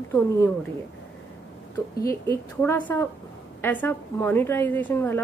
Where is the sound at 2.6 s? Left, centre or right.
Centre.